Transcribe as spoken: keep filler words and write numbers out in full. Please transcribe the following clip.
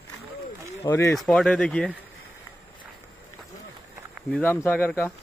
और ये स्पॉट है देखिए निज़ाम सागर का।